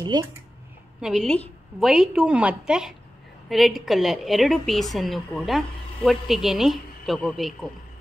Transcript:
ಇಲ್ಲಿ ನಾವಿಲ್ಲಿ ವೈಟು ಮತ್ತು ರೆಡ್ ಕಲರ್ ಎರಡು ಪೀಸನ್ನು ಕೂಡ ಒಟ್ಟಿಗೆ ತಗೋಬೇಕು.